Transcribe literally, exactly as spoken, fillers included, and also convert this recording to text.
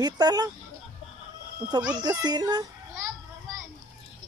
Kita lang. Ang sabod kasi na.